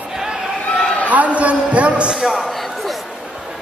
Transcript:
Hansen Persia.